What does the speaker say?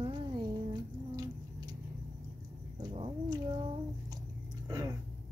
Thì rồi bỏ bún vô.